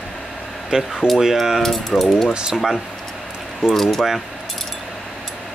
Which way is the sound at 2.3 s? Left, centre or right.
Right.